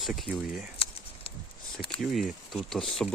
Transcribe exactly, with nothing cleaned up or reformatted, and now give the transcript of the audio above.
Сек'юї. Сек'юї тут особливо.